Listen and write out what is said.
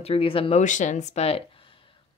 Through these emotions, but